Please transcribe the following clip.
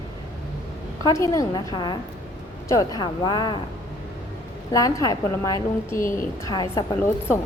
ข้อที่ 1 นะคะ โจทย์ถามว่า ร้านขายผลไม้ลุงจี ขายสับปะรดส่ง